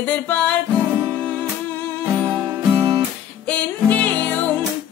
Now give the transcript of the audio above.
எதிர்பார்க்கும். எங்கேயும்.